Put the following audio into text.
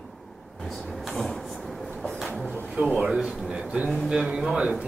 嬉しいです。今日はあれですね、全然今まで。